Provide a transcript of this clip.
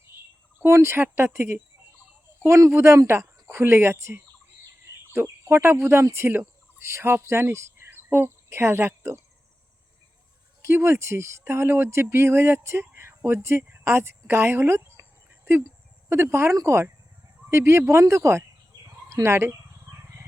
কোন শার্টটা থেকে কোন বুদামটা খুলে গেছে, তো কটা বুদাম ছিল সব জানিস ও খেয়াল রাখতো। কি বলছিস? তাহলে ওর যে বিয়ে হয়ে যাচ্ছে, ওর যে আজ গায়ে হলুদ, তুই ওদের বারণ কর, এই বিয়ে বন্ধ কর। না রে।